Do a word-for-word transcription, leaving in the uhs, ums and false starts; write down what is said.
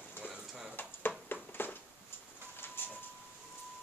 One at a time.